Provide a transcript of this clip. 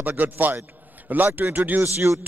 A good fight. I'd like to introduce you.